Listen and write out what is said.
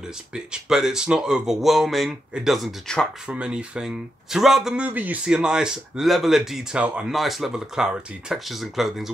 This bitch, but it's not overwhelming. It doesn't detract from anything. Throughout the movie, you see a nice level of detail, a nice level of clarity. Textures and clothing.